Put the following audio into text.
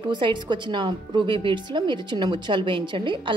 Two సైడ్స్కి వచ్చిన ruby బీడ్స్లో మీరు చిన్న ముత్యాలు వేయించండి.